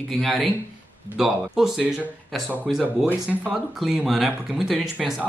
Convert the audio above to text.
E ganhar em dólar. Ou seja, é só coisa boa e sem falar do clima, né? Porque muita gente pensa,